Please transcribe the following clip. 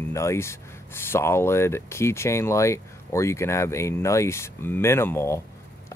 Nice solid keychain light, or you can have a nice minimal